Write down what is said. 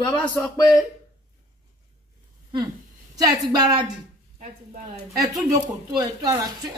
Bá sọ pé ṣé ẹ ti gbáradì? Láti gbáradì. Ẹ tún jókòó tó ẹ tó ara.